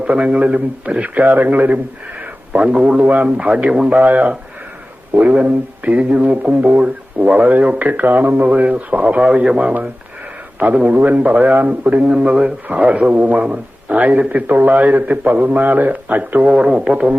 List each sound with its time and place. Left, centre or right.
0.0 s speech: right
2.2 s a man's voice: right
3.8 s speech: right
5.3 s a man's voice: right
12.0 s speech: centre
12.6 s a man's voice: right